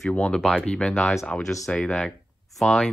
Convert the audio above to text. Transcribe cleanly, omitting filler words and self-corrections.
If you want to buy P-Bandais, I would just say that fine.